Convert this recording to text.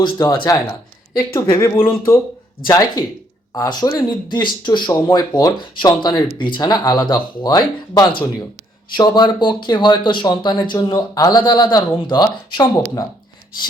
দোষ দেওয়া যায় না। একটু ভেবে বলুন তো, যায় কি? আসলে নির্দিষ্ট সময় পর সন্তানের বিছানা আলাদা হওয়াই বাঞ্ছনীয়। সবার পক্ষে হয়তো সন্তানের জন্য আলাদা আলাদা রুম দেওয়া সম্ভব না।